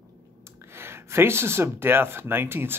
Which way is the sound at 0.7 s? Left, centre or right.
Right.